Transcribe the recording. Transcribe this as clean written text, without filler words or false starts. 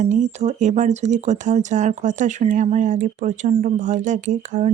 তো এবার যদি কোথাও যাওয়ার কথা শুনি আমার আগে প্রচণ্ড ভয় লাগে, কারণ।